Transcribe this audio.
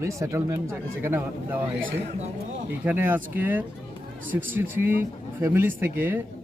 Settlement যেখানে দেওয়া হয়েছে, এখানে আজকে 63 ফ্যামিলিজ থেকে।